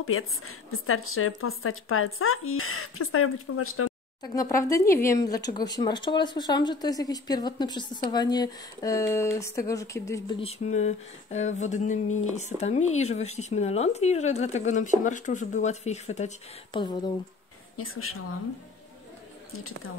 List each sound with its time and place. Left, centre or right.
0.0 s speech: left
4.2 s speech: centre
17.7 s speech: left